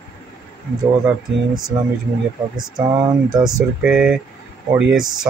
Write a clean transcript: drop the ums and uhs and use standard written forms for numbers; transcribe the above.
2003 इस्लामी जमहूरिया पाकिस्तान 10 रुपये। और ये।